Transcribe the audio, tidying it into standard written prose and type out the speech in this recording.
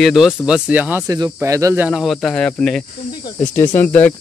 ये दोस्त बस यहाँ से जो पैदल जाना होता है अपने स्टेशन तक।